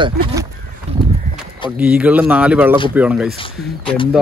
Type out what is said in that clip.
ഈഗിളിൽ 4 വെള്ളക്കുപ്പി വേണം ഗൈസ്. എന്താ?